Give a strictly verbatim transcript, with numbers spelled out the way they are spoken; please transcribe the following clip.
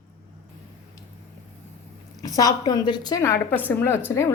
சாப்பிட்டு வந்துருச்சு. நான் அடுப்பை சிம்மில் வச்சுட்டேன்.